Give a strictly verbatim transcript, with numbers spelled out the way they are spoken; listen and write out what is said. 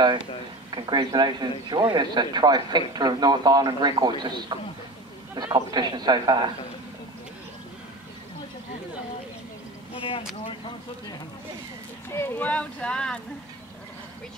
So congratulations, Joy. It's a trifecta of North Island records, this, this competition so far. Sit down, Joy. Come and sit down. Well done.